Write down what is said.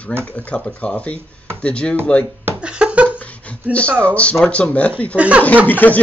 Drink a cup of coffee. Did you, like, No. snort some meth before you came? Because you